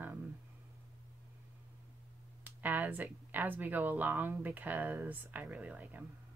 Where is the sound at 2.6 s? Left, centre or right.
Right.